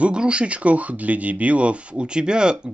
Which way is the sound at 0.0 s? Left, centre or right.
Right.